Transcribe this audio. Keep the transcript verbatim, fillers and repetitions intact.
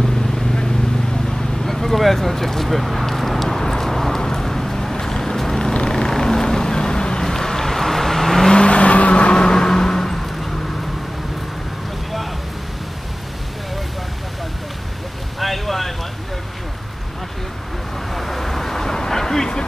Let me go back and check the bread. I do I, man. I greet.